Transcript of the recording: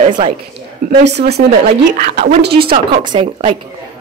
It's like most of us in the boat. Like you, when did you start coxing? Like.